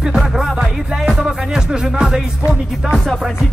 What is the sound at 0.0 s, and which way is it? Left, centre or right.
Music, centre.